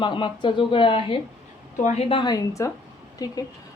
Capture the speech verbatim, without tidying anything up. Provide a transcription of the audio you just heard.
मागचा जो गळा आहे तो आहे दहा इंच, ठीक आहे.